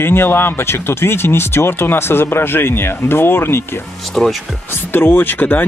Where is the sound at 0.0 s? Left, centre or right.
Left.